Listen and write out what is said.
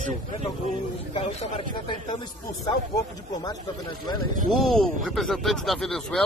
O Itamaraty está tentando expulsar o corpo diplomático da Venezuela, é isso? O representante da Venezuela.